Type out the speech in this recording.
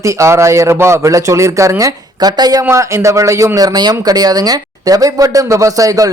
6,000 ரூபாய் விலை சொல்லியிருக்காருங்க. கட்டாயமா இந்த விலையும் நிர்ணயம் கிடையாதுங்க. தேவைப்படும் விவசாயிகள்.